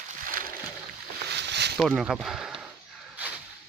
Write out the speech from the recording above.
ต้นนะครับ